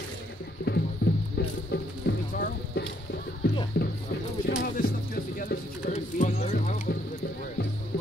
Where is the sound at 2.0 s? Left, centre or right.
Left.